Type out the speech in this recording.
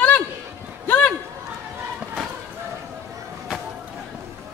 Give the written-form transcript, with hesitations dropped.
Jalan! Jalan!